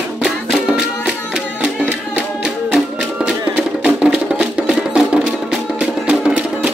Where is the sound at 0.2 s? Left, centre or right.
Centre.